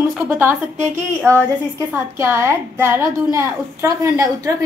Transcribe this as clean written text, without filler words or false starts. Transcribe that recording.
उसको बता सकते हैं कि जैसे इसके साथ क्या है, देहरादून है, उत्तराखंड है, उत्तराखंड।